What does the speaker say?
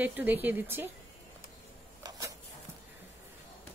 একটু দেখিয়ে দিচ্ছি।